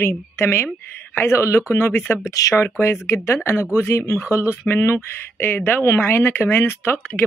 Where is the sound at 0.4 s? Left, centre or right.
Left.